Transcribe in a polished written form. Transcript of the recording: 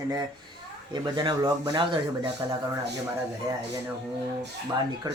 અને એ બધાના વ્લોગ બનાવતા હોય છે બધા કલાકારોને. આજે મારા ઘરે આવ્યા છે અને હું બહાર નીકળતો.